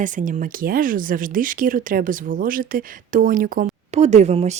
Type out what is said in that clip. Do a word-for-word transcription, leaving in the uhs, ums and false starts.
Нанесенням макіяжу завжди шкіру треба зволожити тоніком. Подивимось,